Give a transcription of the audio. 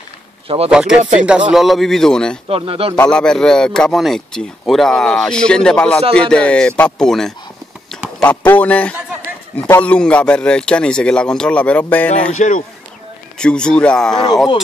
Qualche finta su Lollo Pipitone. Palla per Caponetti. Ora scende palla al piede Pappone. Pappone un po' lunga per Chianese che la controlla però bene. Chiusura.